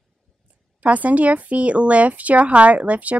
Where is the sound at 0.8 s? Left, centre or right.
Right.